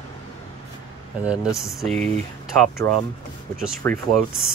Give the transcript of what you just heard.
And then this is the top drum, which is free floats.